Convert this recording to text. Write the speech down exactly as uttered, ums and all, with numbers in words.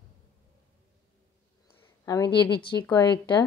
আমি দিয়ে দিচ্ছি কয়েকটা।